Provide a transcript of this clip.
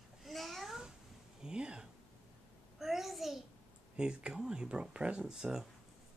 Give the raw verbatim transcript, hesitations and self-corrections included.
No? Yeah. Where is he? He's gone. He brought presents, so.